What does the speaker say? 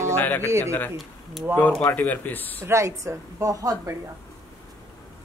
Naira cut के अंदर है, pure party wear piece. Right sir, बहुत बढ़िया।